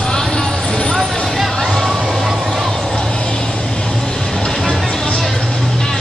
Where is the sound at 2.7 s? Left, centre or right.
Centre.